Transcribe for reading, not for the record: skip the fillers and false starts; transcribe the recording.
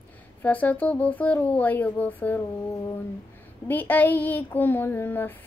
فستبصر ويبصرون بأيكم المفتون.